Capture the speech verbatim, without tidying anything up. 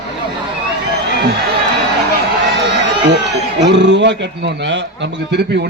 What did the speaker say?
ஒ- ஒரு ரூபா கட்டணும்னா நமக்கு திருப்பி.